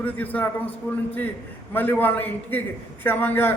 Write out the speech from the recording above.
తీసుకురావటం, స్కూల్ నుంచి మళ్ళీ వాళ్ళని ఇంటికి క్షేమంగా.